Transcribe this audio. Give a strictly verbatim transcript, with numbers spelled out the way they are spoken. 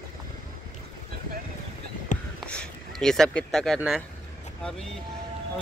ये सब कितना करना है? अभी।